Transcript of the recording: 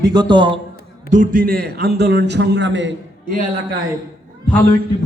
বিগত দুর্দিনে আন্দোলন সংগ্রামে এ এলাকায় ভালো একটি।